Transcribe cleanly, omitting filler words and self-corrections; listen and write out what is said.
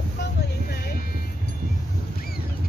幫我影你。